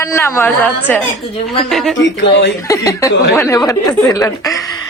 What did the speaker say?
নামাজ। আচ্ছা, মনে পড়তেছিল না।